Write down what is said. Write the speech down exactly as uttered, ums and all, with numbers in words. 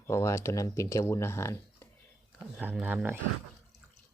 เพราะว่าตัวนั้นเป็นแค่วุ้นอาหาร ก็ล้างน้ำหน่อย